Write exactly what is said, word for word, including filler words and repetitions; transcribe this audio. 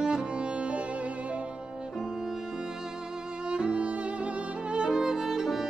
(no speech)